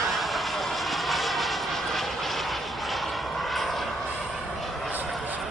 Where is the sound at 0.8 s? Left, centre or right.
Centre.